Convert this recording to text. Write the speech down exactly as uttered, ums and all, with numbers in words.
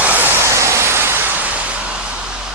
(no speech)